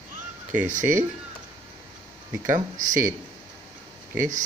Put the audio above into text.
Okay, say become said. Okay.